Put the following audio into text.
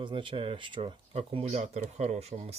Означає, що акумулятор в хорошому.